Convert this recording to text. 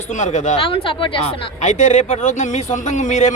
చేస్తున్నారు కదా? అవును, సపోర్ట్ చేస్తున్నా. అయితే రేపటి రోజున మీ సొంతంగా మీరేమైనా